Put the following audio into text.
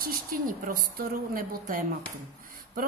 Čištění prostoru nebo tématu.